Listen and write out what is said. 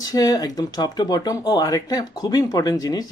একদম top to bottom. ও আরেকটা খুবই ইম্পর্টেন্ট জিনিস।